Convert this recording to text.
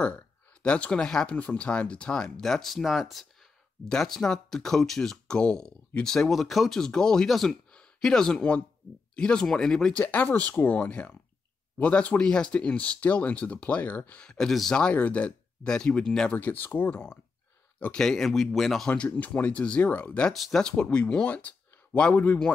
That's going to happen from time to time. That's not the coach's goal. You'd say, well, the coach's goal, he doesn't want anybody to ever score on him. Well, that's what he has to instill into the player, a desire that he would never get scored on. Okay, and we'd win 120-0. That's what we want. Why would we want